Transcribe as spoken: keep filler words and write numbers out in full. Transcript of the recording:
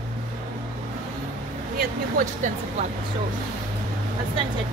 Нет, не хочет Энца плакать, все уже. Отстаньте от